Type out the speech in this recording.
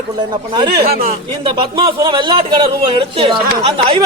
என்ன பண்ணாரு, இந்த பத்மாசுரன் வெள்ளாட்டுக்கார ரூபம் எடுத்து அந்த.